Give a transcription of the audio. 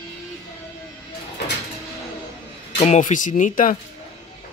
Como oficinita.